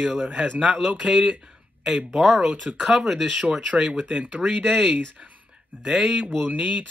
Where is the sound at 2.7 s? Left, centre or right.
Right.